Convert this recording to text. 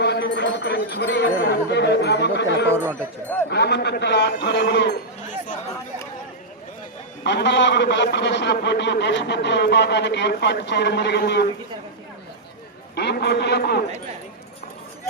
పురస్కరించుకుని గ్రామ పెద్దల ఆధ్వర్యంలో బండలాగుడు బల ప్రదర్శన పోటీలు దేశపెద్దల విభాగానికి ఏర్పాటు చేయడం జరిగింది. ఈ పోటీలకు.